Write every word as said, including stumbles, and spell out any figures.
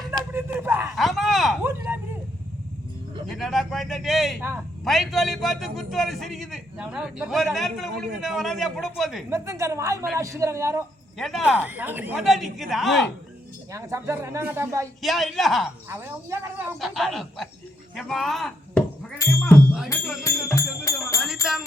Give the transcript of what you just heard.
இருந்தா இப்படி இருந்திருப்ப. ஆமா. வீட்டுல இப்படி. என்னடா குழந்தை டேய், ஆ. பைத்தோலி பார்த்து குத்துவாலி சிரிக்குது. எவனோ ஒரு நேரத்துல உனக்கு நான் வராதியா புட போகுது. மிருதங்காரன் வாய் மேல அடிச்சுக்கிறாங்க யாரோ. ஏண்டா கொண்டாடிக்குதா? எங்க சம்சாரம் என்னங்க பாய். ஏன் இல்ல? அவன் அவன் ஏன் கிடக்குறான், அவன் போய் பாரு. ஏம்மா மகனேம்மா, மெதுவா, மெதுவா, மெதுவா, மெதுவா. வலிதாங்க.